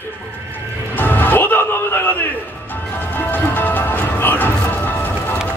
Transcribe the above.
織田信長である。